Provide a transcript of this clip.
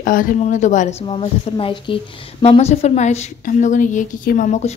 आज हम लोगों ने दोबारा से मामा से फरमाइश की। मामा से फरमाइश हम लोगों ने ये की कि मामा कुछ।